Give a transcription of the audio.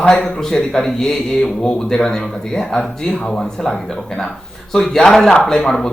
ಸಹಾಯಕ ಕೃಷಿ ಅಧಿಕಾರಿ AAO ಹುದ್ದೆಗಳ ನೇಮಕಾತಿಗೆ ಅರ್ಜಿ ಆಹ್ವಾನಿಸಲಾಗಿದೆ, ಓಕೆನಾ? ಸೊ ಯಾರೆಲ್ಲ ಅಪ್ಲೈ ಮಾಡ್ಬೋದು?